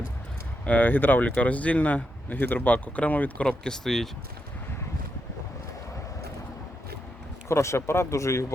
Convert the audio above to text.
Гідравліка роздільна, гідробак окремо від коробки стоїть. Хороший апарат, дуже їх.